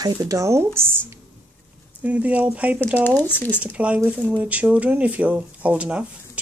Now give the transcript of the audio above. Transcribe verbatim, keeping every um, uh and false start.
Paper dolls. Remember the old paper dolls we used to play with when we were children, if you're old enough.